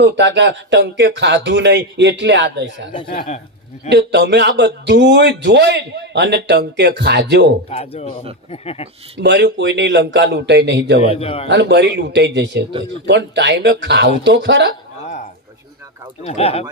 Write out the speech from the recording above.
તાકા ટંકે ખાધું નહીં એટલે આ દશા. જો તમે આ બધું જોઈ અને ટંકે ખાજો, બરી કોઈની લંકા લૂંટાઈ નહીં જવાની, અને બરી લૂંટાઈ જશે તો પણ ટાઈમે ખાવ તો ખરા.